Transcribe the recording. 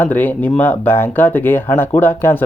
ಅಂದರೆ ನಿಮ್ಮ ಬ್ಯಾಂಕ್ ಖಾತೆಗೆ ಹಣ ಕೂಡ ಕ್ಯಾನ್ಸಲ್.